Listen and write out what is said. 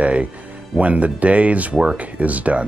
When the day's work is done.